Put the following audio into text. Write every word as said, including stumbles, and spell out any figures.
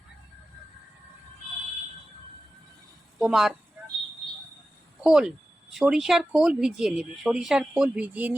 তোমার খোল, সরিষার খোল ভিজিয়ে নেবে। সরিষার খোল ভিজিয়ে।